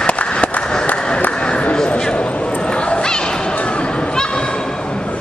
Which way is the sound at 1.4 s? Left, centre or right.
Left.